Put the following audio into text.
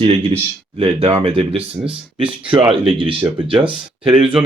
ile girişle devam edebilirsiniz. Biz QR ile giriş yapacağız. Televizyon.